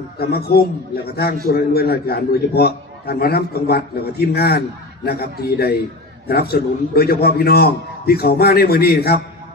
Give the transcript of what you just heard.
สมาคมและก็ทางส่วนราชการโดยเฉพาะท่านวัฒนธรรมจังหวัดและก็ทีมงานนะครับที่ได้สนับสนุนโดยเฉพาะพี่น้องที่เข้ามาในมื้อนี้ครับ